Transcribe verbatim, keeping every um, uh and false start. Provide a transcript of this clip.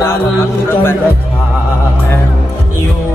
ใจจะขาดอยู่.